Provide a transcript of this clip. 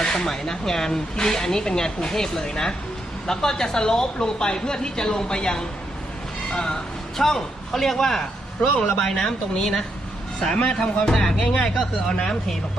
สมัยนะงานที่นี่อันนี้เป็นงานกรุงเทพเลยนะ แล้วก็จะ slope ลงไปเพื่อที่จะลงไปยัง ช่องเขาเรียกว่าร่องระบายน้ำตรงนี้นะ สามารถทำความสะอาดง่าย ๆ ก็คือเอาน้ำเทลงไป